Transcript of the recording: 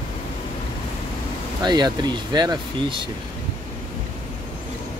Aí, a atriz Vera Fischer.